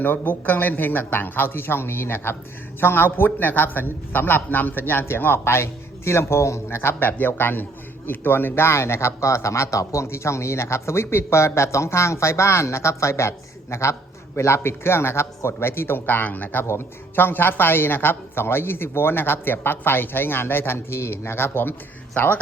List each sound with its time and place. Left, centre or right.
0.0 s a woman's voice: left
16.6 s a woman's voice: left